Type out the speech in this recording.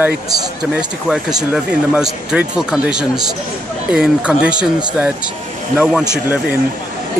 Domestic workers who live in the most dreadful conditions, in conditions that no one should live in.